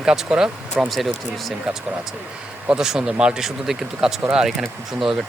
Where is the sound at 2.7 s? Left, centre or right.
Centre.